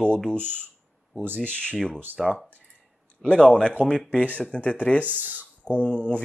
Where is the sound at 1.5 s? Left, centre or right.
Left.